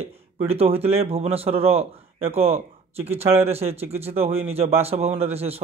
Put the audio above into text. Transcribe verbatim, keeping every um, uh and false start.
ପୀଡ଼ିତ ହୋଇଥିଲେ। ଭୁବନେଶ୍ୱରର ଏକ ଚିକିତ୍ସାଳୟରେ ସେ ଚିକିତ୍ସିତ ହୋଇ ନିଜ ବାସଭବନରେ ସେ।